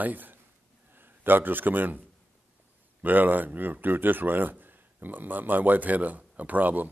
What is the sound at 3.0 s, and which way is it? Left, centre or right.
Speech, right.